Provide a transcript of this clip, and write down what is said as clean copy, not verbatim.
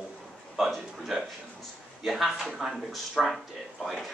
Budget projections. You have to kind of extract it by